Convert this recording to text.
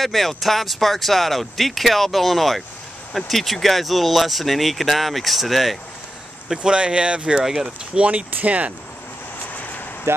Mail, Tom Sparks Auto, DeKalb, Illinois. I'm going to teach you guys a little lesson in economics today. Look what I have here. I got a 2010.